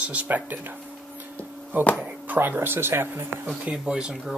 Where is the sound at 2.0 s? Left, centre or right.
Right.